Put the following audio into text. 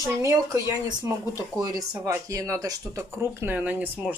Очень мелко я не смогу такое рисовать. Ей надо что-то крупное, она не сможет.